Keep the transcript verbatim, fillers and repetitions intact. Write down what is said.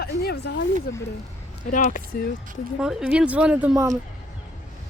Ні, взагалі забери. Реакцію тоді. О, він дзвонить до мами.